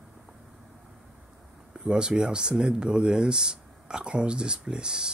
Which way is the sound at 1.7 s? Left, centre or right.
Centre.